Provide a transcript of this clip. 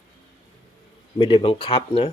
ไม่ได้บังคับนะ